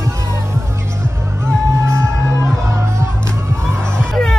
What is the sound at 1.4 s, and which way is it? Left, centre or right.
Music, right.